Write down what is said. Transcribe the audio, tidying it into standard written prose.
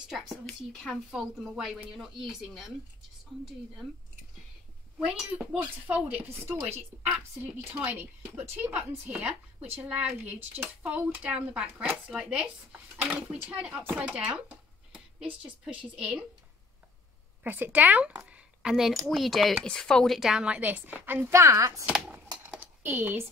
Straps, obviously you can fold them away when you're not using them. Just undo them. When you want to fold it for storage, it's absolutely tiny. You've got two buttons here which allow you to just fold down the backrest like this, and then if we turn it upside down, this just pushes in. Press it down, and then all you do is fold it down like this, and that is